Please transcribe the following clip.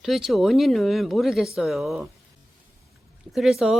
도대체 원인을 모르겠어요. 그래서.